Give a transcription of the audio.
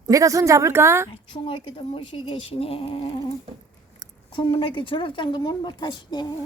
내가 손 잡을까? 중학교도 못이 계시네. 국문학교 졸업장도 못 못하시네.